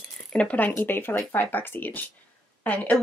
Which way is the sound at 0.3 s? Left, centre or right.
Centre.